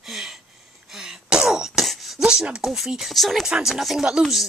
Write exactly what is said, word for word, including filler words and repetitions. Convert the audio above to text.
Listen up, Goofy. Sonic fans are nothing but losers.